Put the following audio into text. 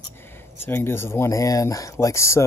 So I can do this with one hand, like so.